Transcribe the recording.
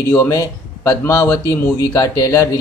Video में Padmavati movie का trailer.